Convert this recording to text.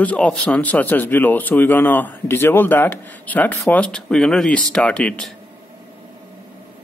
Options such as below. So we're gonna disable that. So at first we're gonna restart it.